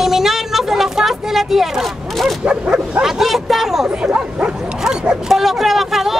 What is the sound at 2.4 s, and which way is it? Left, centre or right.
Speech, centre.